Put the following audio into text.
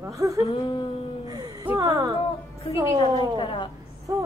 時間の区切りがないから。そう。